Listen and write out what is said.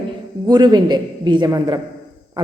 ഗുരുവിന്റെ ബീജമന്ത്രം.